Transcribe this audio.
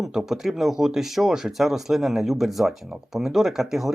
То потрібно виходити з того, що ця рослина не любить затінок. Помідори категорично